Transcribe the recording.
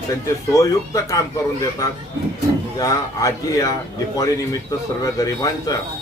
त्यांचे सोयुक्त काम करून देतात. या आजी या दीपावलीनिमित्त सर्व गरिबांचं.